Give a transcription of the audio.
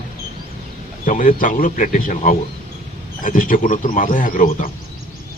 त्यामध्ये चांगलं प्लॅन्टेशन व्हावं ह्या दृष्टिकोनातून माझाही आग्रह होता.